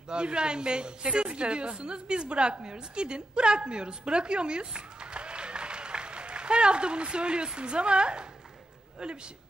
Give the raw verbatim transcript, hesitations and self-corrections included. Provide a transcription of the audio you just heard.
İbrahim Bey, siz Şaka bir tarafa. gidiyorsunuz, biz bırakmıyoruz. Gidin, bırakmıyoruz. Bırakıyor muyuz? Her hafta bunu söylüyorsunuz ama öyle bir şey.